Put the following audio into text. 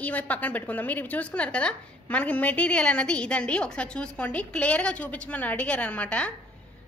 ఇవి పక్కన పెట్టుకుందాం. మీరు ఇవి చూసుకున్నారు కదా, మనకి మెటీరియల్ అనేది ఇదండి. ఒకసారి చూసుకోండి, క్లియర్గా చూపించమని అడిగారు అనమాట.